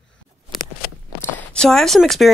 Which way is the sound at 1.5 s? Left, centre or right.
Centre.